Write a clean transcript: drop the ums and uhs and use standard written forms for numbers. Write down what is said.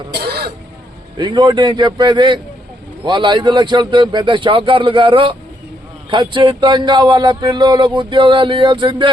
ఇంకోటి నేను చెప్పేది, వాళ్ళ 5 లక్షలతో పెద్ద షావుకారులు గారు, ఖచ్చితంగా వాళ్ళ పిల్లలకు ఉద్యోగాలు ఇవ్వాల్సిందే.